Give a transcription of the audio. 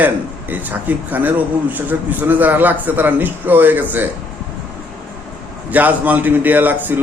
এই শাকিব খানের অপু বিশ্বাসের পিছনে যারা লাগছে তারা নিঃস্ব হয়ে গেছে। জাজ মাল্টিমিডিয়া লাগছিল।